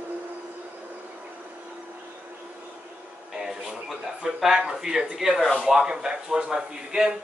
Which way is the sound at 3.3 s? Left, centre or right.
Centre.